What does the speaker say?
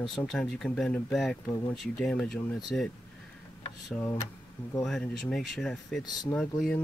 Sometimes you can bend them back, but once you damage them, that's it. So we'll go ahead and just make sure that fits snugly in